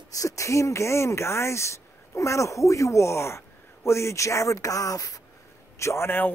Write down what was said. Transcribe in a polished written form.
It's a team game, guys. No matter who you are, whether you're Jared Goff, John Elway.